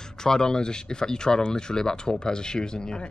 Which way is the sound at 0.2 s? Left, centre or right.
Left.